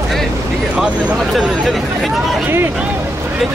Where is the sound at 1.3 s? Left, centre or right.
Centre.